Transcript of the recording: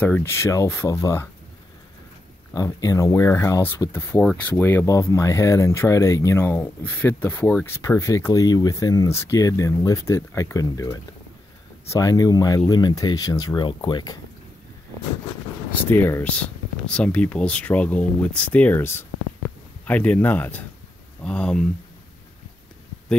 Third shelf in a warehouse with the forks way above my head and try to, you know, fit the forks perfectly within the skid and lift it. I couldn't do it. So I knew my limitations real quick. Stairs. Some people struggle with stairs. I did not. They